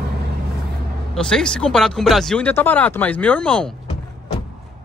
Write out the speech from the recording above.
Eu sei que se comparado com o Brasil ainda tá barato, mas meu irmão.